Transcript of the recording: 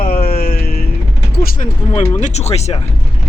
Кушлин, по-моєму, не чухайся.